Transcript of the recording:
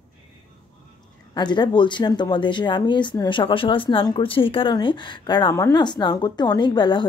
আর যেটা বলছিলাম তোমাদের, সে আমি সকাল সকাল স্নান করছি এই কারণে, কারণ আমার না স্নান করতে অনেক বেলা হয়ে।